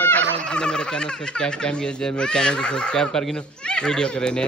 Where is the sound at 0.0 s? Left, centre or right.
Centre.